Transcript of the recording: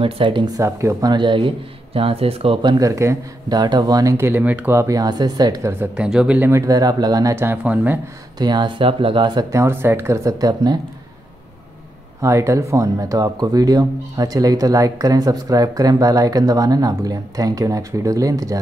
Limit settings आपकी open हो जाएगी, जहाँ से इसको ओपन करके डाटा वार्निंग की लिमिट को आप यहाँ से सेट कर सकते हैं। जो भी लिमिट वगैरह आप लगाना चाहें फ़ोन में तो यहाँ से आप लगा सकते हैं और सेट कर सकते हैं अपने आईटेल फ़ोन में। तो आपको वीडियो अच्छी लगी तो लाइक करें, सब्सक्राइब करें, बेल आइकन दबाना ना भूलें। Thank you. Next video के लिए इंतजार।